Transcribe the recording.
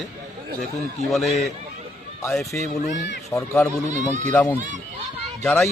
দেখুন কি বলে, আইএফএ বলুন, সরকার বলুন এবং ক্রীড়ামন্ত্রী যারাই।